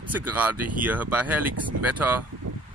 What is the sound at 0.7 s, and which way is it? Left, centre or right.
Speech, centre.